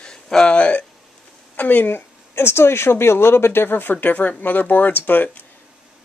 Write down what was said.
I mean, installation will be a little bit different for different motherboards, but